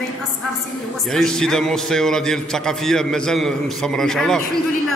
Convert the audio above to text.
أصغر سن هو يعني الاستدامة والصيوره ديال الثقافية مازال مستمرة ان شاء الله. الحمد لله.